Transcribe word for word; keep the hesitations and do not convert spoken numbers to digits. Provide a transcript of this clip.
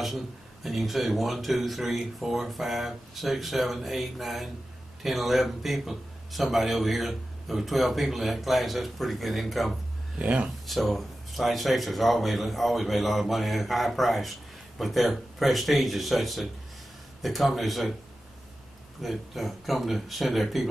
And you can see one, two, three, four, five, six, seven, eight, nine, ten, eleven people. Somebody over here, there were twelve people in that class. That's pretty good income. Yeah. So Flight Safety has always always made a lot of money at a high price, but their prestige is such that the companies that that uh, come to send their people.